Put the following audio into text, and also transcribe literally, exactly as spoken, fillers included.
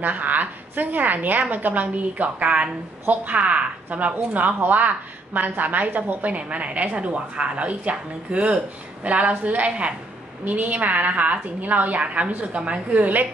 นะคะ ซึ่งขนาดนี้มันกำลังดีกับการพกพาสำหรับอุ้มเนาะ เพราะว่ามันสามารถที่จะพกไปไหนมาไหนได้สะดวกค่ะ แล้วอีกอย่างหนึ่งคือ เวลาเราซื้อ iPad mini มานะคะ สิ่งที่เราอยากทำที่สุดกับมันคือเล่น